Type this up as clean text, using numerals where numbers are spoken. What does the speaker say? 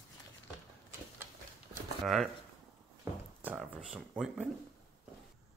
All right, time for some ointment.